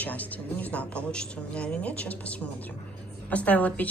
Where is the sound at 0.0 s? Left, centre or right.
Left.